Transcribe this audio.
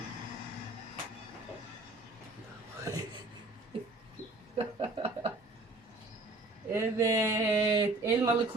Evet, elmalı.